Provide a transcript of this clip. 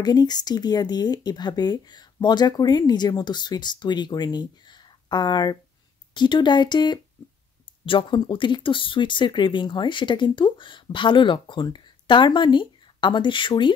Organic stevia দিয়ে এভাবে মজা করে নিজের মতো সুইটস তৈরি করে নিই। আর কিটো ডায়েটে যখন অতিরিক্ত সুইটসের ক্রেভিং হয় সেটা কিন্তু ভালো লক্ষণ, তার মানে আমাদের শরীর।